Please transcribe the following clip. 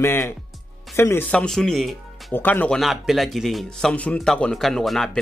Mais fɛn min ye Samsung ye, o ka nɔgɔn n'a bɛɛ lajɛlen ye. Samsung ta kɔni ka nɔgɔn n'a bɛɛ.